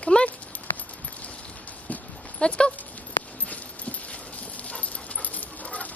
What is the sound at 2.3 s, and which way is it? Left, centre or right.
Dog, left.